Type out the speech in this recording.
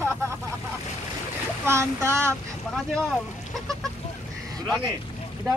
Mantap. Makasih, Om. Udah nih. Udah.